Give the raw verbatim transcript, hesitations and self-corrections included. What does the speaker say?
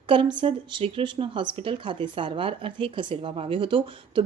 Karamsad Shrikrishna hospital ખાતે સારવાર અર્થે ખસેડવામાં આવ્યો હતો. તો.